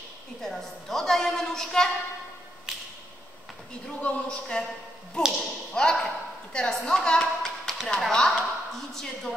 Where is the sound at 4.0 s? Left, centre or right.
Centre.